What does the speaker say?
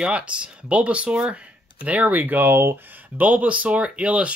Got Bulbasaur. There we go. Bulbasaur.